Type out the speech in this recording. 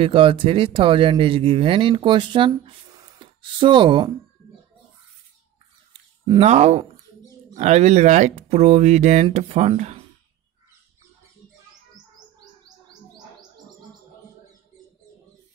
Because 3000 is given in question. So now I will write provident fund.